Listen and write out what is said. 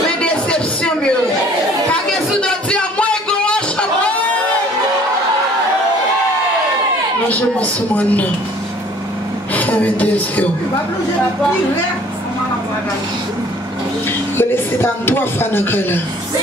Men desepsyon m yo. Kage sou do di anmwey gon wòch anmwey. Lonje men sou mòn nan. Fèmen de zye w. Rele Sentàn 3 fwa nan kay la.